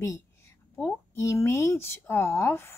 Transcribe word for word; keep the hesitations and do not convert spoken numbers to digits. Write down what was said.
B. அப்போது image of.